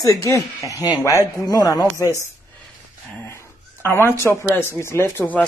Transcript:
Again, why good no na no verse. I want chop rice with leftover.